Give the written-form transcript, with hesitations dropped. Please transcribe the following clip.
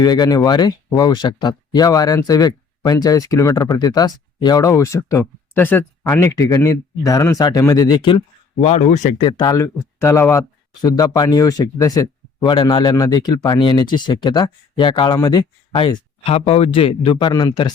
वेगाने वारे वाहू शकतात. या वाऱ्यांचा वेग 45 किलोमीटर प्रति तास एवढा होऊ शकतो. तसेच अनेक ठिकाणी धरण साठ्यामध्ये देखील वाढ होऊ शकते. तलावात सुद्धा पाणी येऊ शकते. तसेच वड्या नाल्यांना देखील पाणी येण्याची शक्यता या काळामध्ये आहे. हा पाऊस जे दुपारनंतर.